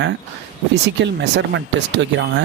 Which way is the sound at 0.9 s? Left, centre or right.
Right.